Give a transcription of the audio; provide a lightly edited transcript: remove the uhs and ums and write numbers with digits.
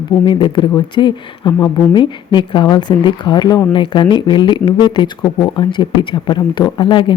భూమి దగ్గరకు వచ్చి, అమ్మ భూమి, నీకు కావాల్సింది కారులో ఉన్నాయి కానీ వెళ్ళి నువ్వే తెచ్చుకోపో అని చెప్పి చెప్పడంతో అలాగే.